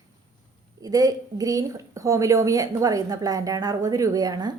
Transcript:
ഇത് ഗ്രീൻ ഹോമിലോമിയ എന്ന് പറയുന്ന പ്ലാന്റാണ്, 60 രൂപയാണ്.